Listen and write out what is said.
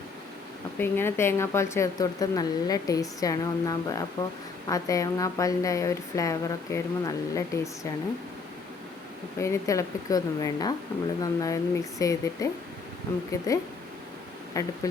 അപ്പോൾ ഇങ്ങനെ തേങ്ങാപ്പാൽ ചേർത്ത് കൊടുത്താൽ നല്ല ടേസ്റ്റാണ്. അപ്പോൾ ആ തേങ്ങാപ്പാലിന്റെ ഒരു ഫ്ലേവറൊക്കെ വരുമ്പോൾ നല്ല ടേസ്റ്റാണ്. അപ്പോൾ ഇനി തിളപ്പിക്കുകയൊന്നും വേണ്ട, നമ്മൾ നന്നായി ഒന്ന് മിക്സ് ചെയ്തിട്ട് നമുക്കിത് അടുപ്പിൽ.